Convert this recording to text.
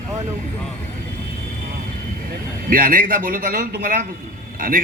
मी अनेकदा बोलत आलो ना तुम्हाला, अनेक.